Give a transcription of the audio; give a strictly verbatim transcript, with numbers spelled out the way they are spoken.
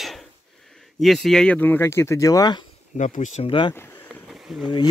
Если я еду на какие-то дела, допустим, да,